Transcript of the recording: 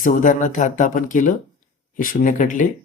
जसं उदाहरणार्थ आता आपण केलं, हे शून्य कटले.